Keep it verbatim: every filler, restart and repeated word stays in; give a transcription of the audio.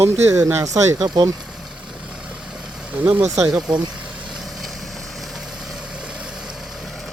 ผมที่นาไส้ครับผม นำมาใส่ครับผม